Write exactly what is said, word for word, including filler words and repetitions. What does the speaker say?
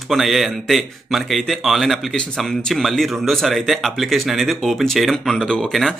Phone అయ్యాయి అంతే. మనకైతే ఆన్లైన్ అప్లికేషన్ సంబంధించి మళ్ళీ రెండోసారి అయితే అప్లికేషన్ అనేది ఓపెన్ చేయడం ఉండదు, ఓకేనా.